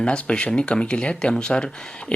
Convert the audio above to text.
50 पैशांनी कमी केले आहेत. त्यानुसार.